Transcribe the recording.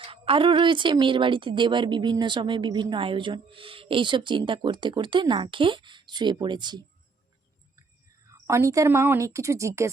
আরও রয়েছে মেয়ের বাড়িতে দেবার বিভিন্ন সময়ে বিভিন্ন আয়োজন। এইসব চিন্তা করতে করতে না খেয়ে শুয়ে পড়েছি। অনিতার মা অনেক কিছু জিজ্ঞাসা।